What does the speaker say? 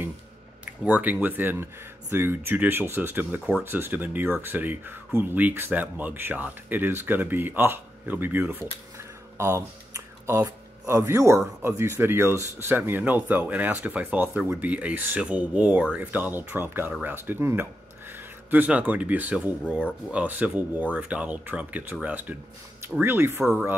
Working within the judicial system, the court system in New York City, who leaks that mugshot. It is going to be, it'll be beautiful. A viewer of these videos sent me a note, though, and asked if I thought there would be a civil war if Donald Trump got arrested. No. There's not going to be a civil war if Donald Trump gets arrested. Really, for